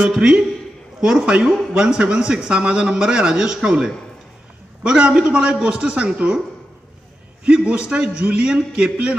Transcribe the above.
0345176 हा माझा नंबर आहे, राजेश खवले. बघा, आम्ही तुम्हाला एक गोष्ट सांगतो. ही गोष्ट आहे जुलियन केपले.